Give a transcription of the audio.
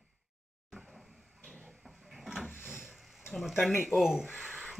நம்ம தண்ணி, ஓ.